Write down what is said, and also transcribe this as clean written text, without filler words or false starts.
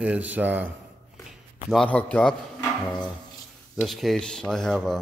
Is not hooked up. This case, I have a